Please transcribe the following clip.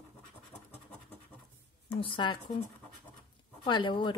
Um saco. Olha, ouro.